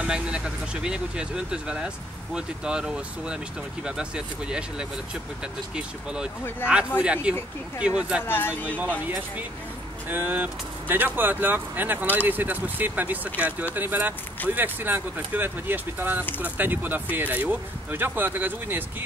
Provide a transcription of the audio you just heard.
Megnőnek ezek a sövények, úgyhogy ez öntözve lesz. Volt itt arról szó, nem is tudom, hogy kivel beszéltük, hogy esetleg majd a csöpögtetőt később valahogy átfúrják, kihozzák majd, vagy valami ilyesmi. De gyakorlatilag ennek a nagy részét ezt most szépen vissza kell tölteni bele. Ha üvegszilánkot, vagy követ, vagy ilyesmit találnak, akkor azt tegyük oda félre, jó? De most gyakorlatilag ez úgy néz ki,